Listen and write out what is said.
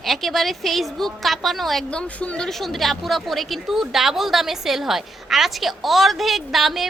একেবারে ফেসবুক কাঁপানো একদম সুন্দর সুন্দর আপুরা পরে কিন্তু ডাবল দামে সেল হয়, আর আজকে অর্ধেক দামে।